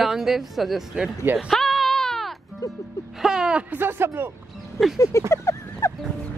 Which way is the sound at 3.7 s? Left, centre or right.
Right.